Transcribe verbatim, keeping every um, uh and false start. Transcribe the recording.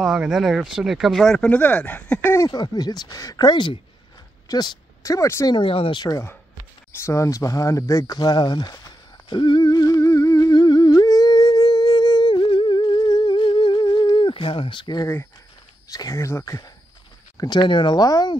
And then all of a sudden it comes right up into that. I mean, it's crazy. Just too much scenery on this trail. Sun's behind a big cloud. Ooh, kind of scary, scary look. Continuing along.